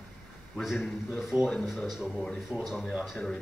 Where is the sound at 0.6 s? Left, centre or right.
Centre.